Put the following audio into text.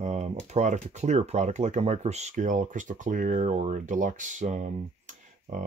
A product, a clear product like a microscale crystal clear or a deluxe.